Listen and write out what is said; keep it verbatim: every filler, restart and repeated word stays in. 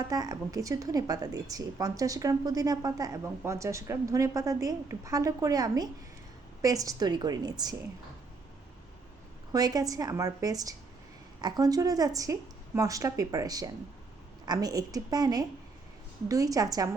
পাতা এবং কিছু ধনে পাতা দিচ্ছি। পঞ্চাশ গ্রাম পুদিনা পাতা এবং পঞ্চাশ গ্রাম ধনে পাতা দিয়ে একটু ভালো করে আমি পেস্ট তৈরি করে নিচ্ছি। হয়ে গেছে আমার পেস্ট। এখন চলে যাচ্ছি মশলা প্রিপারেশন। আমি একটি প্যানে দুই চা চামচ।